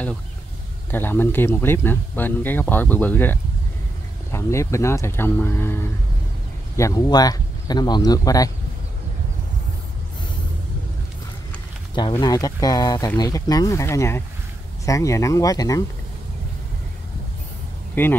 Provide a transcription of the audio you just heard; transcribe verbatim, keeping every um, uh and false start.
Luôn. Thì làm bên kia một clip nữa, bên cái gốc ổi bự bự đó, đó. Làm clip bên đó thì trồng dàn hũ hoa cho nó bò ngược qua đây. Trời bữa nay chắc thầy nghĩ chắc nắng rồi đó cả nhà. Sáng giờ nắng quá trời nắng. Phía này.